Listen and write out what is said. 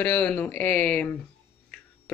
Ano.